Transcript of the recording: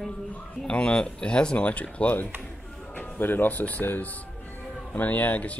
I don't know, it has an electric plug, but it also says, I mean, yeah, I guess you